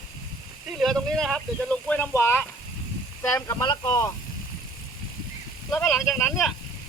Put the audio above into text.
ที่เหลือตรงนี้นะครับเดี๋ยวจะลงกล้วยน้ำว้า แซมกับมะละกอ แล้วก็หลังจากนั้นเนี่ย